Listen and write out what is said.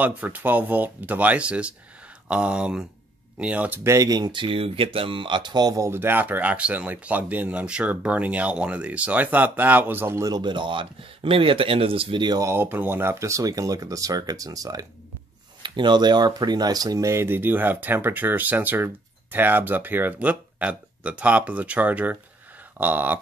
For 12 volt devices. You know, it's begging to get them a 12 volt adapter accidentally plugged in, and I'm sure burning out one of these. So I thought that was a little bit odd. And maybe at the end of this video, I'll open one up just so we can look at the circuits inside. You know, they are pretty nicely made. They do have temperature sensor tabs up here at the top of the charger.